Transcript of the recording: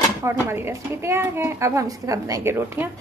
और हमारी रेसिपी तैयार है। अब हम इसके साथ बनाएंगे रोटियां।